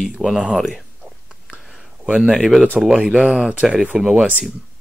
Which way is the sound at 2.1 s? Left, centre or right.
Centre.